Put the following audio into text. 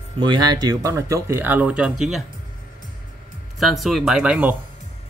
12 triệu, bác nào chốt thì alo cho em Chiến nha. Sansui 771.